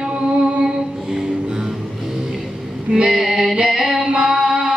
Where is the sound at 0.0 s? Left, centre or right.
Right.